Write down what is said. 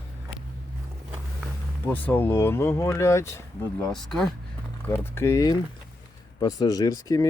По салону гулять, будь ласка, картки, пасажирські.